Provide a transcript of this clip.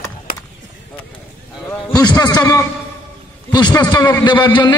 পুষ্পস্তবক দেওয়ার জন্য।